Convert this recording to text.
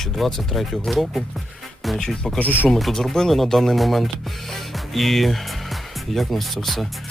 2023 року. Значить, покажу, що ми тут зробили на даний момент і як у нас це все.